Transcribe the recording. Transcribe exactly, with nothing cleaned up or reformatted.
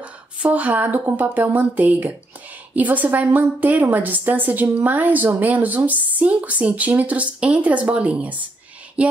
forrado com papel manteiga. E você vai manter uma distância de mais ou menos uns cinco centímetros entre as bolinhas. E